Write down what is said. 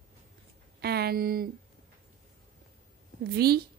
and V.